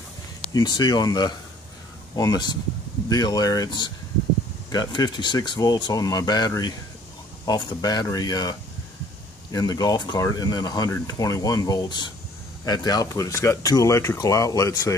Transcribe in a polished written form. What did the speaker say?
You can see on this deal there, it's got 56 volts on my battery, off the battery in the golf cart, and then 121 volts at the output. It's got two electrical outlets,